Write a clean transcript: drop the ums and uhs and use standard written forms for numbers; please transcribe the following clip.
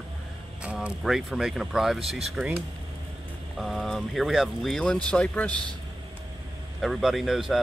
Great for making a privacy screen. Here we have Leyland cypress. Everybody knows that.